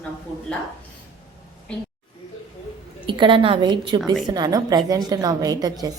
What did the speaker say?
ఫుడ్లా. ఇక్కడ నా వెయిట్ చూపిస్తున్నాను. ప్రజెంట్ నా వెయిట్ వచ్చేసి.